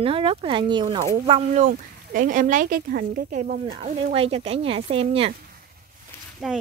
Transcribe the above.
Nó rất là nhiều nụ bông luôn. Để em lấy cái hình cái cây bông nở để quay cho cả nhà xem nha. Đây.